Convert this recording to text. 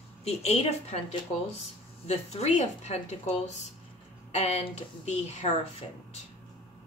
The Eight of Pentacles, the Three of Pentacles, and the Hierophant.